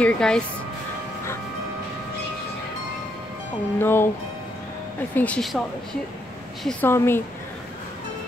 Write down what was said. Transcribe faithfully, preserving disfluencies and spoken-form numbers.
Here, guys. Oh no. I think she saw she she saw me.